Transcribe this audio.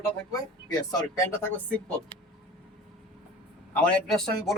থাকবে, সরি, প্যান্টটা থাকবে সিম্পল। আমার অ্যাড্রেসটা আমি বলে।